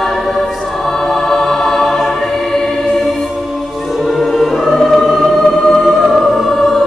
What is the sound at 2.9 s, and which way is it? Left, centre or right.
Music, centre.